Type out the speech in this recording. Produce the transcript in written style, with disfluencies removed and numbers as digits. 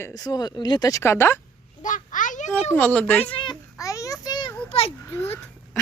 Свого літачка, да? Да. А если, От молодець. А если упадет?